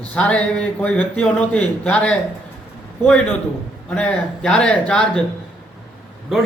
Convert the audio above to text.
સારે એવી કોઈ વ્યક્તિઓ નહોતી, ત્યારે કોઈ નહોતું અને ત્યારે ચાર્જ 1.5.